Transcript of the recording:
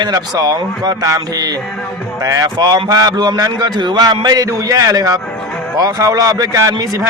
เป็นอันดับ 2 ก็ตามที แต่ฟอร์มภาพรวมนั้นก็ถือว่าไม่ได้ดูแย่เลยครับเพราะเข้ารอบด้วยการมี